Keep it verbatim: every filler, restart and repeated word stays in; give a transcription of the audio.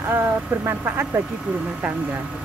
Bermanfaat bagi ibu rumah tangga.